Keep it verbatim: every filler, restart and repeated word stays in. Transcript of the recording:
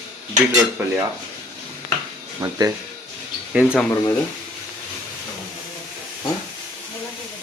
Beetroot ಪಲ್ಯ ಮತ್ತು ಏನು ಸಾಂಬಾರು ಅದು? ಹಾಂ.